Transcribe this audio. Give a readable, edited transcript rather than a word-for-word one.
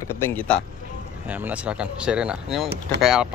Marketing kita. Ya, mana silakan Serena. Ini udah kayak Alphard.